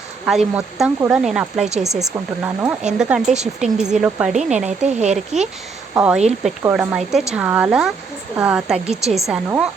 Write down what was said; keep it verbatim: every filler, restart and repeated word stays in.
అది మొత్తం కూడా నేను అప్లై చేసేసుకుంటున్నాను. ఎందుకంటే షిఫ్టింగ్ బిజీలో పడి నేనైతే హెయిర్కి ఆయిల్ పెట్టుకోవడం అయితే చాలా తగ్గించేసాను.